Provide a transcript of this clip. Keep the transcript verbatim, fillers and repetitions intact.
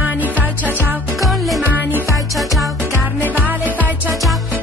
Mani fai ciao ciao, con le mani fai ciao ciao, carnevale fai ciao ciao.